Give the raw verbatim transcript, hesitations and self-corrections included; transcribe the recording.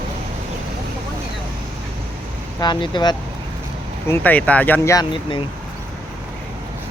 การอยู่แต่ว่า ถุงไต่ตาย่อนย่านนิดนึง